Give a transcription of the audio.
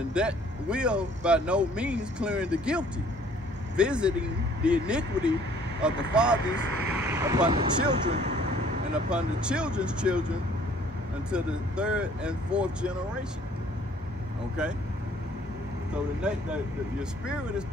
And that will by no means clearing the guilty, visiting the iniquity of the fathers upon the children and upon the children's children until the third and fourth generation. Okay? So your spirit is